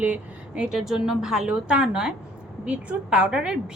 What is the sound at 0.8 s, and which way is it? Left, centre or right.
Speech, centre.